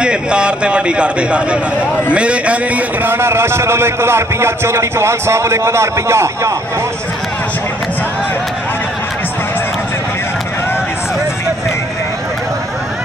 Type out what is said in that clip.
تار تے وڈی کر دے۔ میرے MPA Rana Rashid ولوں 1000 روپیہ، چوہدری اقبال صاحب ولوں 1000 روپیہ۔